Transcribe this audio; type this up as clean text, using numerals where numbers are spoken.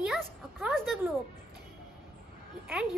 Across the globe. And